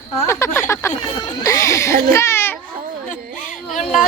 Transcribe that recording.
काय?